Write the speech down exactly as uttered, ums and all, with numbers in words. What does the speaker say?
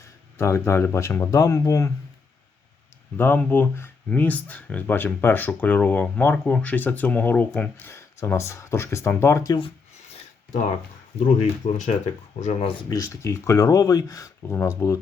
Так, далі бачимо дамбу. Дамбу, міст. Ось бачимо першу кольорову марку шістдесят сьомого року. Це у нас трошки стандартів. Так, другий планшетик вже у нас більш такий кольоровий. Тут у нас будуть.